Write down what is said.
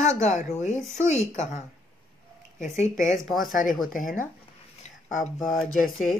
धागा रोए सुई कहाँ। ऐसे ही पेयर्स बहुत सारे होते हैं ना। अब जैसे।